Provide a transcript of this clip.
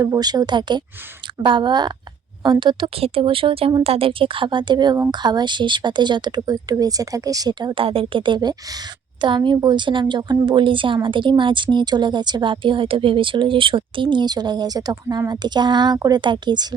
বসেও থাকে। বাবা অন্তত খেতে বসেও যেমন তাদেরকে খাবার দেবে এবং খাবার শেষ পাতে যতটুকু একটু বেঁচে থাকে সেটাও তাদেরকে দেবে। তো আমি বলছিলাম, যখন বলি যে আমাদেরই মাছ নিয়ে চলে গেছে, বাপি হয়তো ভেবেছিলো যে সত্যিই নিয়ে চলে গেছে, তখন আমার দিকে হাঁ করে তাকিয়েছিল।